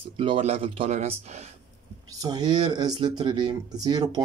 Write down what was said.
Lower level tolerance. So here is literally 0.